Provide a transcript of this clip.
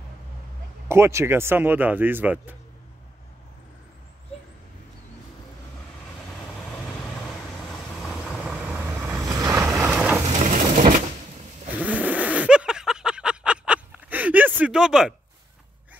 Ko će ga samo odavde izvadit? Jesi dobar?